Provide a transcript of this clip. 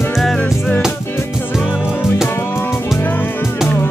Let it slip through your way.